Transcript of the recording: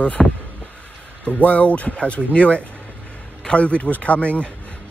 Of the world as we knew it. COVID was coming.